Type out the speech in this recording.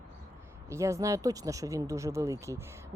Я знаю точно, що він дуже великий.